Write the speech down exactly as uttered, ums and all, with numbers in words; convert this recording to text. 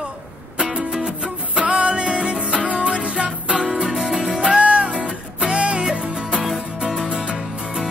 From falling into a trap, fuck what you love, babe.